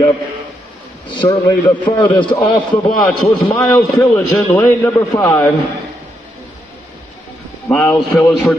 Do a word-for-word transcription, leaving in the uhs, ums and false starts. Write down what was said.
Up. Certainly the farthest off the blocks was Miles Pillage in lane number five. Miles Pillage for